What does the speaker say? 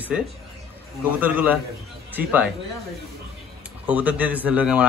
কবুতরগুলা চিপায়, কবুতর দিয়ে দিছে লোক আমার।